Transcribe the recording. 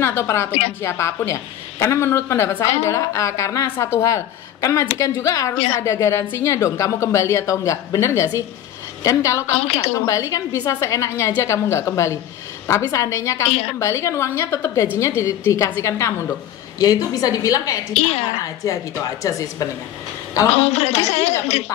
Atau peraturan siapapun ya. Karena menurut pendapat saya adalah karena satu hal, kan majikan juga harus ada garansinya dong, kamu kembali atau enggak. Bener nggak sih? Kan kalau kamu nggak kembali kan bisa seenaknya aja kamu nggak kembali. Tapi seandainya kamu kembali kan uangnya tetap gajinya dikasihkan kamu dong. Ya itu bisa dibilang kayak ditahan aja gitu aja sih sebenarnya. Kalau kamu Oh, berarti saya kembali ya nggak perlu.